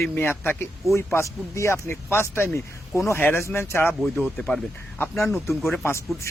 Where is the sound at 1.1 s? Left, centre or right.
Left.